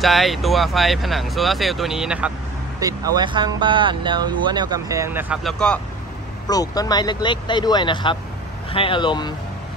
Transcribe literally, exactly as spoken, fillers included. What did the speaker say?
ใจตัวไฟผนังโซลาร์เซลล์ตัวนี้นะครับ ติดเอาไว้ข้างบ้านแนวรั้วแนวกำแพงนะครับ แล้วก็ ปลูกต้นไม้เล็กๆ ได้ด้วยนะครับ ให้อารมณ์